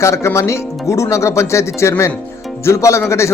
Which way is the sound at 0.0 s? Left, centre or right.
Left.